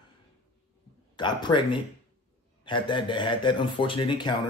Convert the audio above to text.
Got pregnant, had that unfortunate encounter.